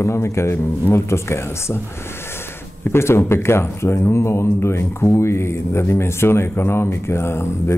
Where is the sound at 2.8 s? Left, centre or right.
Left.